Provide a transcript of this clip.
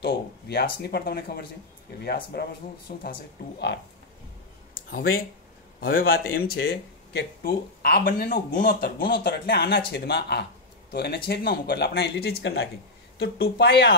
તો વ્યાસની પણ તમને ખબર છે કે વ્યાસ બરાબર શું થશે? 2R. હવે વાત એમ છે કે ટુ આ બંનેનો ગુણોત્તર, ગુણોત્તર એટલે આના છેદમાં આ, તો એને છેદમાં મૂકો એટલે આપણે અહીં લીટી જ કરી નાખી. તો 2 પાઈ.